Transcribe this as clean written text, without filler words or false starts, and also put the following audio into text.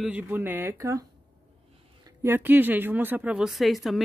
De boneca. E aqui, gente, vou mostrar pra vocês também.